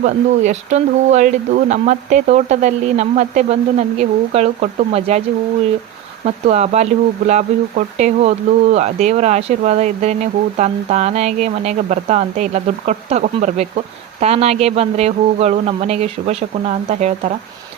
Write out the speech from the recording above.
ಬಂದು ಎಷ್ಟೊಂದು ಹೂವು ಅರಳಿದ್ದು ನಮ್ಮತ್ತೆ ತೋಟದಲ್ಲಿ. ನಮ್ಮತ್ತೆ ಬಂದು ನನಗೆ ಹೂವುಗಳು ಕೊಟ್ಟು ಮಜಾಜಿ ಹೂವು ಮತ್ತು ಆಬಾಲಿ ಹೂವು, ಗುಲಾಬಿ ಹೂವು ಕೊಟ್ಟೇ ಹೋದ್ಲು. ದೇವರ ಆಶೀರ್ವಾದ ಇದ್ರೇ ಹೂವು ತಾನಾಗೆ ಮನೆಗೆ ಬರ್ತಾವಂತೆ, ಇಲ್ಲ ದುಡ್ಡು ಕೊಟ್ಟು ತಗೊಂಬರ್ಬೇಕು. ತಾನಾಗೆ ಬಂದರೆ ಹೂವುಗಳು ನಮ್ಮ ಮನೆಗೆ ಶುಭ ಶಕುನ ಅಂತ ಹೇಳ್ತಾರೆ.